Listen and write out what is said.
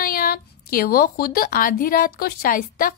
कि वो खुद आधी रात को शाइस्ता।